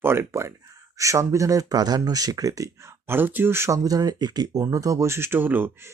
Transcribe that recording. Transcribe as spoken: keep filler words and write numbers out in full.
পরের পয়েন্ট, সংবিধানের প্রাধান্য স্বীকৃতি। ভারতীয় সংবিধানের একটি অন্যতম বৈশিষ্ট্য হল।